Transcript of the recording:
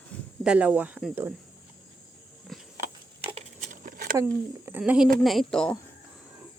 Dalawa andun. Pag nahinog na ito,